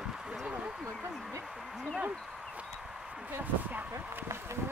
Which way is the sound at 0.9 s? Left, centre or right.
Right.